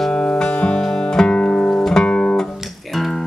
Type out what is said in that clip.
Damn it.